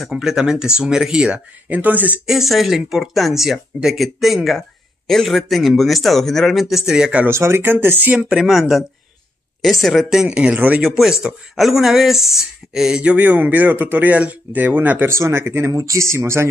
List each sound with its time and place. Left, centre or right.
0.0 s speech: centre
1.8 s speech: right
2.2 s a man's voice: centre
7.2 s speech: right
8.3 s a man's voice: centre
10.0 s speech: centre
10.8 s a man's voice: centre
13.2 s speech: right
15.1 s speech: right
15.7 s speech: right